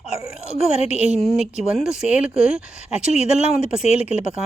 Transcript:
அழகு வெரைட்டி. இன்னைக்கு வந்து சேலுக்கு ஆக்சுவலி இதெல்லாம் வந்து இப்போ சேலுக்கு இல்லை, இப்போ.